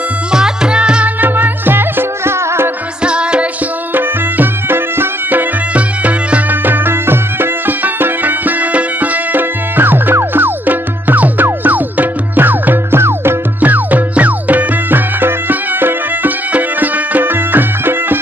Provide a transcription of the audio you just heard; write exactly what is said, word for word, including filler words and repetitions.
ما ترانه من در شورا گزاره شم.